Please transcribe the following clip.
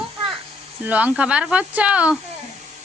লঙ্কা বার করছো?